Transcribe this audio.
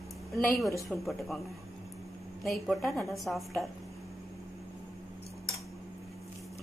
நெய் ஒரு ஸ்பூன் போட்டுக்கோங்க. நெய் போட்டால் நல்லா சாஃப்டாக இருக்கும்.